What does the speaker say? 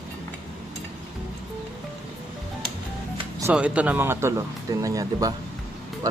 So ito na mga tol, oh. Tingnan niyo, di ba?